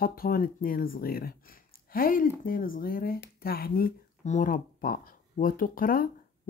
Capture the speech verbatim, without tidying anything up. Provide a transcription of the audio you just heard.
حط هون اثنين صغيرة. هاي الاثنين صغيرة تعني مربع وتقرأ.